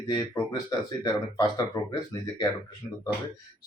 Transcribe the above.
যে প্রোগ্রেসটা আছে এটা অনেক ফাস্টার প্রোগ্রেস, নিজেকে অ্যাডাপ্টেশন করতে হবে।